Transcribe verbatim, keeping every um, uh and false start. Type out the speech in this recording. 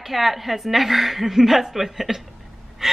Cat has never messed with it.